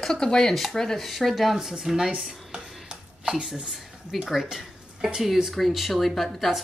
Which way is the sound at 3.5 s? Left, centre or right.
Centre.